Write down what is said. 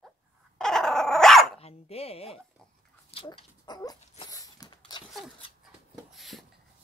안 돼.